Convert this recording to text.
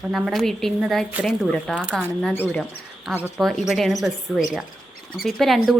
അപ്പോൾ നമ്മുടെ വീട്ടിൽ നിന്ന് ഇതാ ഇത്രയും ദൂരം കേട്ടോ, ആ കാണുന്ന ദൂരം. അപ്പോൾ ഇവിടെയാണ് ബസ് വരിക. അപ്പോൾ ഇപ്പോൾ രണ്ട്.